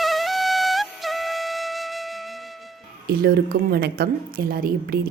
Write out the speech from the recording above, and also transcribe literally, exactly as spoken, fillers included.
எல்லோருக்கும் வணக்கம். எல்லோரும் எப்படி?